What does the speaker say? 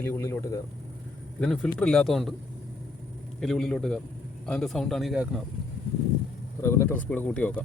എലി ഉള്ളിലോട്ട് കയറും. ഇതിന് ഫിൽറ്റർ ഇല്ലാത്തതുകൊണ്ട് എലി ഉള്ളിലോട്ട് കയറും. അതിന്റെ സൗണ്ടാണ് ഈ കേൾക്കുന്നത്. റെഗുലേറ്റർ സ്പീഡ് കൂട്ടി നോക്കാം.